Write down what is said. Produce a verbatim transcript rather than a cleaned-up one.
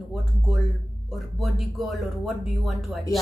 What goal or body goal or what do you want to achieve?